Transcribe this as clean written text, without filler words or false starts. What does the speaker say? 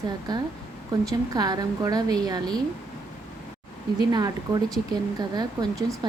కొంచెం కారం కూడా వేయాలి. ఇది నాటుకోడి చికెన్ కదా, కొంచెం.